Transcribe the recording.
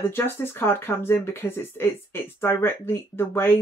The Justice card comes in because it's directly the way